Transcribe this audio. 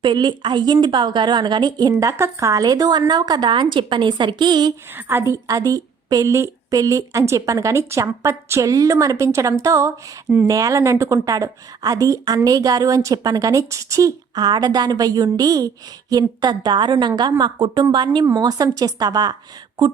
పెళ్ళి అయ్యింది బావగారు అనగాని, ఇందాక కాలేదు అన్నావు కదా అని చెప్పనేసరికి అది అది పెళ్ళి పెళ్ళి అని చెప్పాను కానీ చెంప చెల్లు మనిపించడంతో నేలనంటుకుంటాడు. అది అన్నయ్య గారు అని చెప్పాను కానీ, చిచి ఆడదానివయ్యుండి ఇంత దారుణంగా మా కుటుంబాన్ని మోసం చేస్తావా?